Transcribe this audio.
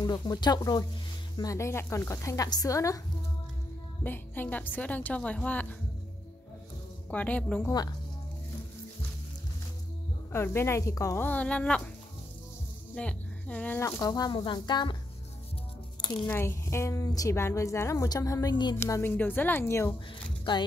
Được một chậu rồi. Mà đây lại còn có thanh đạm sữa nữa. Đây, thanh đạm sữa đang cho vòi hoa. Quá đẹp đúng không ạ? Ở bên này thì có lan lọng. Đây ạ, lan lọng có hoa màu vàng cam ạ. Hình này em chỉ bán với giá là 120.000 mà mình được rất là nhiều. Cái.